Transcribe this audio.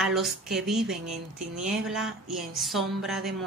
A los que viven en tiniebla y en sombra de muerte.